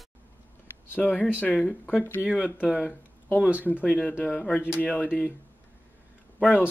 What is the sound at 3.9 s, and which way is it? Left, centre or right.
Speech, left.